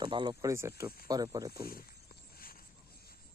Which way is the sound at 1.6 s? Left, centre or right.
Left.